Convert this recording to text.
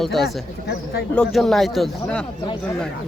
আছে, লোকজন নাই তো। না, লোকজন নাই।